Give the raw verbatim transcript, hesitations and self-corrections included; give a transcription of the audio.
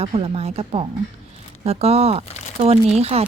ผลไม้กระป๋อง แล้วก็โซนนี้ค่ะ